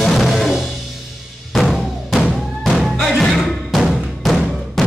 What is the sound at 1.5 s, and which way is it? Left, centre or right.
Music, centre.